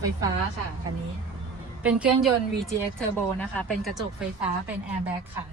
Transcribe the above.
ไฟฟ้าค่ะคันนี้ เป็นเครื่องยนต์ VGX Turbo นะคะ เป็นกระจกไฟฟ้าเป็น Airbag ค่ะ